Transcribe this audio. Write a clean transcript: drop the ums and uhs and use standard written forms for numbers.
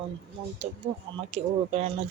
মন্তব্য আমাকে অনুপ্রেরণা।